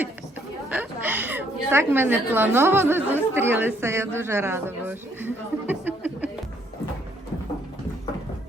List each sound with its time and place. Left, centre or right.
0.7 s a woman's voice: centre